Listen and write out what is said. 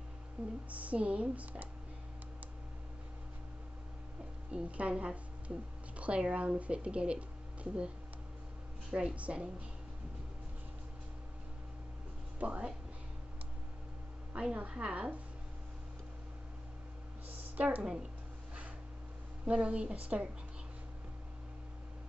And it seems that you kind of have to play around with it to get it to the right setting. But I now have a start menu. Literally a start menu.